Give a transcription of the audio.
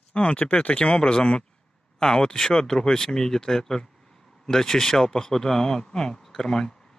Ну, теперь таким образом. А, вот еще от другой семьи где-то я тоже дочищал, походу. А, вот, ну, в кармане.